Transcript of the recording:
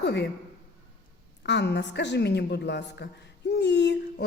Анна, скажи мені, будь ласка. Ні.